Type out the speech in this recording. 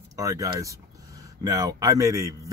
All right, guys. Now, I made a